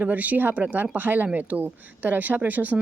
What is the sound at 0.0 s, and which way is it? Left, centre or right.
Speech, right.